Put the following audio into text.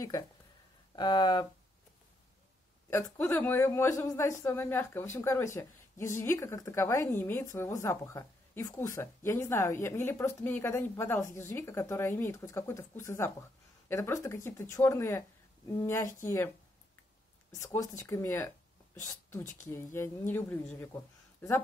Ежевика. Откуда мы можем знать, что она мягкая? В общем, короче, ежевика как таковая не имеет своего запаха и вкуса. Я не знаю, или просто мне никогда не попадалась ежевика, которая имеет хоть какой-то вкус и запах. Это просто какие-то черные, мягкие, с косточками штучки. Я не люблю ежевику. Запах.